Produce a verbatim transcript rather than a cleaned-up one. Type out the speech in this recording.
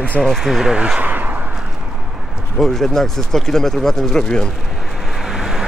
Co mam z tym zrobić. Bo już jednak ze sto kilometrów na tym zrobiłem.